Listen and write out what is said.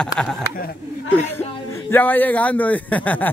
Ya va llegando.